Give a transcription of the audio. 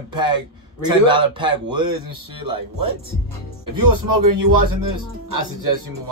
Pack, $10 pack woods and shit. Like, what? If you a smoker and you watching this, I suggest you move